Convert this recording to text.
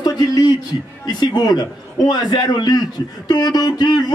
De Lit e segura. 1 a 0 Lit. Tudo que